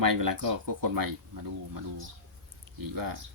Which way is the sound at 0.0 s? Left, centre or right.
Right.